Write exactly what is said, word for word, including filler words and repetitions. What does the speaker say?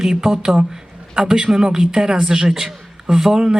Po to, abyśmy mogli teraz żyć w wolnej.